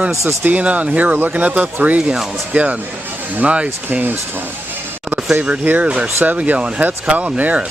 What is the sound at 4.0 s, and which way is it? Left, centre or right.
Speech, right.